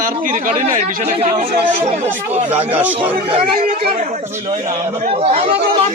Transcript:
আর কি রেকর্ডিং নাই বিষয়টা কি? সমস্ত জায়গা সরকারি।